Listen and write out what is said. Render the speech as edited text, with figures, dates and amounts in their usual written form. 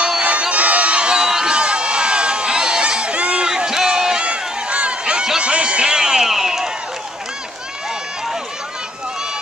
Number 11, Alex Brewington. It's a first down.